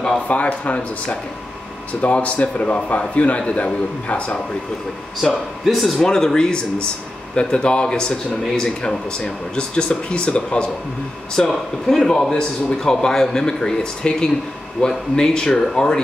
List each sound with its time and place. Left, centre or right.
0.3 s a man's voice: left
5.2 s a man's voice: centre; by 10.7 s left
11.3 s speech: centre